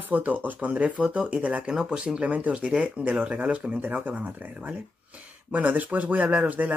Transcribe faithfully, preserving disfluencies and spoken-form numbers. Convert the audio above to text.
Foto, os pondré foto y de la que no, pues simplemente os diré de los regalos que me he enterado que van a traer, ¿vale? Bueno, después voy a hablaros de la